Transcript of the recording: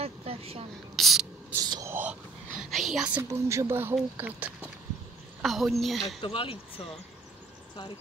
To je vše. Co? Hej, já se bojím, že bude houkat. A hodně. Tak to valí, co?